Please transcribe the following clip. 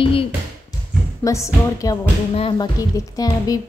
बस और क्या बोलूँ मैं, बाकी देखते हैं अभी।